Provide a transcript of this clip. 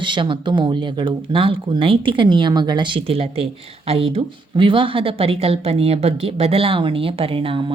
ಮತ್ತು ಮೌಲ್ಯಗಳು. 4, ನೈತಿಕ ನಿಯಮಗಳ ಶಿಥಿಲತೆ. 5, ವಿವಾಹದ ಪರಿಕಲ್ಪನೆಯ ಬಗ್ಗೆ ಬದಲಾವಣೆಯ ಪರಿಣಾಮ.